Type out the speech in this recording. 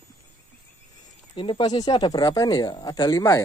Ini posisi ada berapa ini ya? Ada 5 ya?